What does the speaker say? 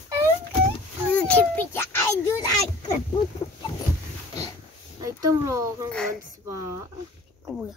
아, 입 다물어. 그런 거 만지지 마. 이거 뭐야?